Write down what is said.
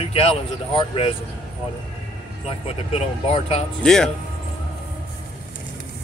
2 gallons of the art resin on it, like what they put on bar tops and stuff.